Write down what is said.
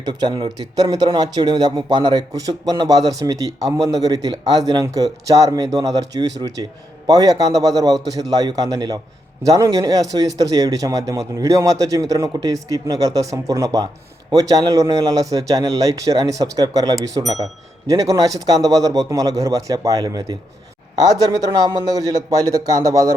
YouTube चॅनलवरती. तर मित्रांनो, आजच्या व्हिडिओमध्ये आपण पाहणार आहे कृषी उत्पन्न बाजार समिती अहमदनगर येथील आज दिनांक 4 मे 2024 रोजी पाहूया कांदा बाजार भाव तसेच लाईव्ह कांदा निलाव जाणून घेऊन या सविस्तर या व्हिडिओच्या माध्यमातून. व्हिडिओ महत्त्वाचे मित्रांनो, कुठेही स्किप न करता संपूर्ण पहा व चॅनलवर नवीन आला असेल channel like, share आणि सबस्क्राईब करायला विसरू नका, जेणेकरून असेच कांदा बाजार भाव तुम्हाला घर बसल्या पाहायला मिळतील. आज जर मित्रांनो अहमदनगर जिल्ह्यात पाहिले तर कांदा बाजार.